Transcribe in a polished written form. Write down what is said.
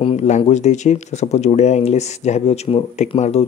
Language ଦେଇଛି। ତ suppose Odia, English ଯାହା ବି ଅଛି, ମୁଁ ଟିକ୍ ମାରିଦେଉଛି।